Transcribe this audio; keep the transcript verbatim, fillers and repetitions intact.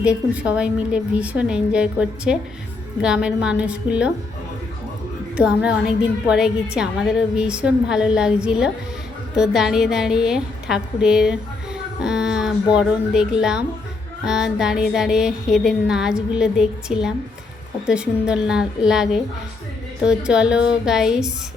দেখুন সবাই মিলে ভীষণ এনজয় করছে গ্রামের মানুষগুলো। তো আমরা অনেক দিন পরে গেছি, আমাদেরও ভীষণ ভালো লাগছিল। তো দাঁড়িয়ে দাঁড়িয়ে ঠাকুরের বরণ দেখলাম, দাঁড়িয়ে দাঁড়িয়ে এদের নাচগুলো দেখছিলাম, কত সুন্দর না লাগে। তো চলো গাইস।